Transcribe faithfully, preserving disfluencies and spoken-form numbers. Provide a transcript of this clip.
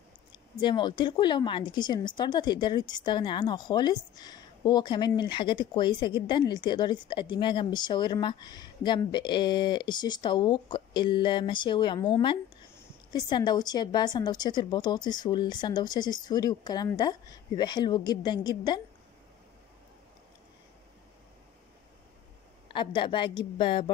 زي ما قلت لكم لو ما عندكيش المستردة تقدري تستغني عنها خالص، وهو كمان من الحاجات الكويسة جدا اللي تقدري تقدميها جنب الشاورما، جنب الشيش طاووق، المشاوي عموما، في السندوتشات بقى، سندوتشات البطاطس والسندوتشات السوري والكلام ده، بيبقى حلو جدا جدا. ابدأ بقى أجيب.